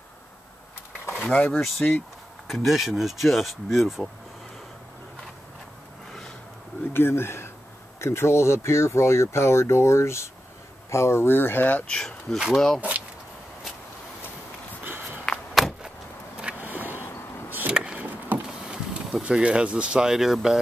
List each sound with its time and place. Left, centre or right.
1.1 s speech: left
1.6 s speech: centre
6.9 s speech: left
11.9 s speech: centre
14.9 s a sound: right
15.2 s a sound: centre
16.5 s vehicle: right
17.5 s chop: right
17.9 s vehicle: right
19.2 s speech: centre